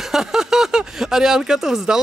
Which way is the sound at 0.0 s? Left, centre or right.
Centre.